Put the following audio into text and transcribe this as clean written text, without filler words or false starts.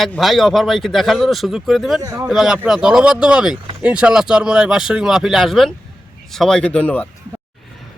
এক ভাই অফার ভাইকে দেখার জন্য সুযোগ করে দেবেন এবং আপনারা দলবদ্ধভাবে ইনশাল্লাহ চরমোনাই বাৎসরিক মাহফিলে আসবেন। সবাইকে ধন্যবাদ।